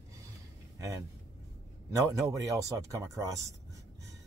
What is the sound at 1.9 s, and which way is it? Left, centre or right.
Speech, centre.